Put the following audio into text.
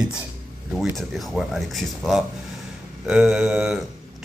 Le huit الاخوان الكسيس فرا.